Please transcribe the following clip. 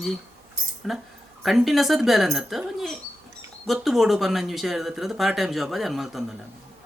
ಪಂಡ ಕಂಟಿನ್ಯೂಸ್ ಅದು ಬೇಲೆ ಅಂದತ್ತು ಒಂಜಿ ಗೊತ್ತು ಬೋಡು ಪನ್ನ ಒಂಜಿ ವಿಷಯ ಇರ್ತದೆ. Part time job ಅದು ಮಲ್ತೊಂದುಲ್ಲ.